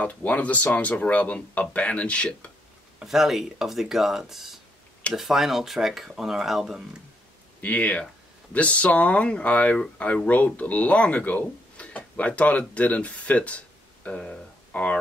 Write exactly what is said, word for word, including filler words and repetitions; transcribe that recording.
One of the songs of our album, Abandon Ship. Valley of the Gods, the final track on our album. Yeah. This song I, I wrote long ago, but I thought it didn't fit uh, our